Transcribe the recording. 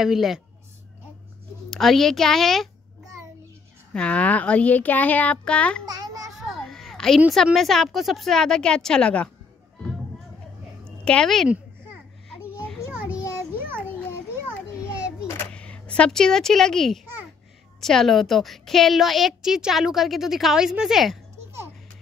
Devil है। और ये क्या है? हाँ, और ये क्या है आपका? इन सब में से आपको सबसे ज़्यादा क्या अच्छा लगा? केविन? हाँ, और ये भी और ये भी और ये भी और ये भी। सब चीज़ अच्छी लगी? हाँ। चलो तो खेल लो, एक चीज़ चालू करके तो दिखाओ इसमें से। ठीक है।